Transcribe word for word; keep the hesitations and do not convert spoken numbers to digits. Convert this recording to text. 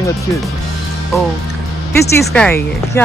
अच्छी है। ओ किस चीज़ का है ये? क्या?